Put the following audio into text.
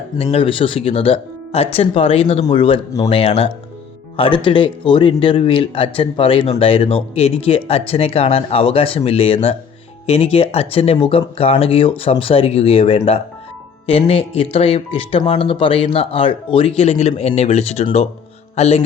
നിങ്ങൾ വിശ്വസിക്കുന്നത്? അച്ഛൻ പറയുന്നത് മുഴുവൻ നുണയാണ്. അടുത്തിടെ ഒരു ഇന്റർവ്യൂവിൽ അച്ഛൻ പറയുന്നുണ്ടായിരുന്നു, എനിക്ക് അച്ഛനെ കാണാൻ അവകാശമില്ലേ എന്ന്. എനിക്ക് അച്ഛന്റെ മുഖം കാണുകയോ സംസാരിക്കുകയോ വേണ്ട. എന്നെ ഇത്രയും ഇഷ്ടമാണെന്ന് പറയുന്ന ആൾ ഒരിക്കലെങ്കിലും എന്നെ വിളിച്ചിട്ടുണ്ടോ? അല്ലെങ്കിൽ